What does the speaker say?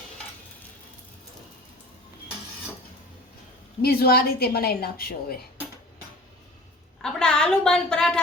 બીજું આ રીતે બનાવી નાખશું. હવે આપણા આલુ બાન પરાઠા.